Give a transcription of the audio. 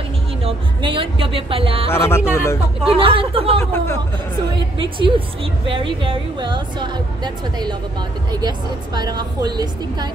Iniinom. Ngayon, gabi pala. Para matulog. Inaantok ako. So it makes you sleep very, very well. So that's what I love about it. I guess it's parang a holistic kind.